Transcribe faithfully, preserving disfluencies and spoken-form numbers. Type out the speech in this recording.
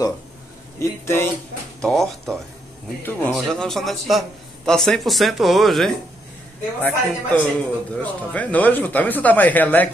E tem torta, ó. Muito bom. Já a lanchonete tá, tá cem por cento hoje, hein? Tá com tudo. Tá vendo hoje? Tá vendo que você tá mais relax?